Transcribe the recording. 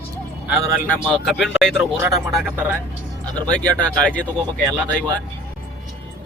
ಆದ್ರ ಅಲ್ಲಿ ನಮ್ಮ ಕಬ್ಬಿನ ರೈತರು ಹೋರಾಟ ಮಾಡಾಕತ್ತಾರ. ಅದ್ರ ಬಗ್ಗೆ ಅಟ ಕಾಳಜಿ ತಗೋಬೇಕು ಎಲ್ಲ ದೈವ.